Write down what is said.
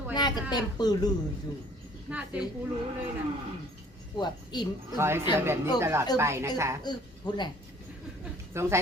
หน้าก็เต็มปือลืออยู่ หน้าเต็มปูรู้เลยนะ อวบอิ่ม ขอให้สวยแบบนี้ตลอดไปนะคะ อึบพูดแหละ สงสัย